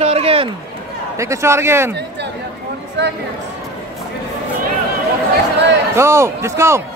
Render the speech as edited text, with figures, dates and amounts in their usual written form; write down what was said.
Shot again. Take the shot again. Go. Just go.